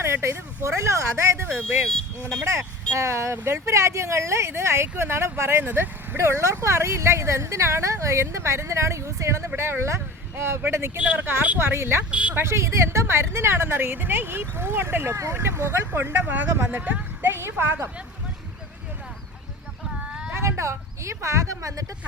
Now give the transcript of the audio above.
കേട്ടോ. ഇത് പുറലോ, അതായത് നമ്മുടെ ഗൾഫ് രാജ്യങ്ങളിൽ ഇത് അയക്കുമെന്നാണ് പറയുന്നത്. ഇവിടെ ഉള്ളവർക്കും അറിയില്ല ഇത് എന്തിനാണ്, എന്ത് മരുന്നിനാണ് യൂസ് ചെയ്യണമെന്ന്. ഇവിടെ നിൽക്കുന്നവർക്ക് ആർക്കും അറിയില്ല. പക്ഷേ ഇത് എന്തോ മരുന്നിനാണെന്നറിയാം. ഇതിനെ ഈ പൂവുണ്ടല്ലോ, പൂവിന്റെ മുകൾ കൊണ്ട ഭാഗം വന്നിട്ട് ദേ ഈ ഭാഗം ദാ കണ്ടോ, ഈ ഭാഗം വന്നിട്ട്.